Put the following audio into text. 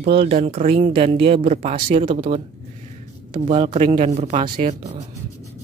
Tebal dan kering dan dia berpasir teman-teman. Tebal, kering dan berpasir tuh.